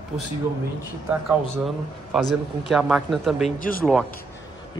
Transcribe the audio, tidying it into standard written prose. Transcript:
Possivelmente está causando, fazendo com que a máquina também desloque.